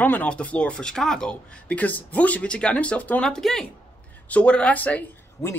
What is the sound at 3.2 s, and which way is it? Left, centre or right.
Speech, centre.